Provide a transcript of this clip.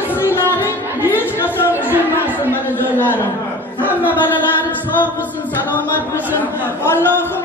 Rizqlaring hech qachon uzilmasin, bolajonlarim. Hamma bolalarim sog' bo'lsin, salomat bo'lsin. Allohim.